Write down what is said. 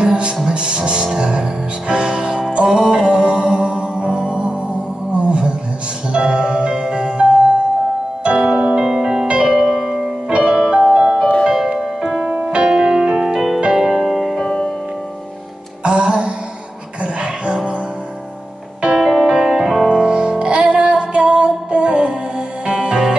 My sisters all over this land. I've got a hammer. And I've got a bed.